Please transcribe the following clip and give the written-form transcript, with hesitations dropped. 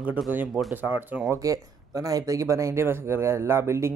அங்கிட்டு இருக்கிறதையும் போட்டு சாவடிச்சிடும். ஓகே, இப்போ இப்போதைக்கு பார்த்தீங்கன்னா இந்தியா இருக்கிற எல்லா பில்டிங்.